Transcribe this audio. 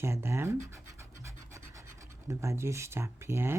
7, 25.